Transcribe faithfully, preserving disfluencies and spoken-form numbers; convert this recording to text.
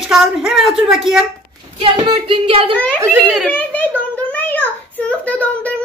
Kaldın, hemen otur bakayım. Geldim öğretmenim, geldim. Özür dilerim. Evde dondurma yiyor. Sınıfta dondurma.